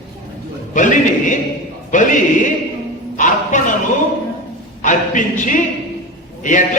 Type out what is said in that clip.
బలి అర్పణను అర్పించి ఎడ్ల.